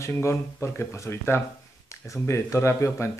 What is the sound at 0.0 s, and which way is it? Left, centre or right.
Speech, left.